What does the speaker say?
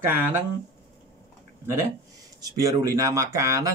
ហ្នឹងណា Spirulina maca ហ្នឹង។